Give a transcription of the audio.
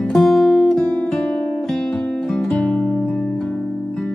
(no speech)